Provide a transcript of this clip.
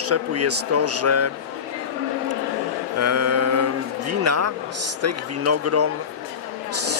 Szczepu jest to, że wina z tych winogron.